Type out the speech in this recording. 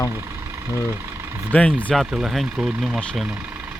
Там в день взяти легенько одну машину.